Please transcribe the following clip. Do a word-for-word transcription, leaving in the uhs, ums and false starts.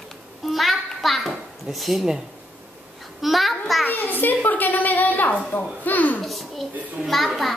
Mapa. Decile. Mapa. No voy a decir porque no me da el auto. Hmm. Sí, mapa.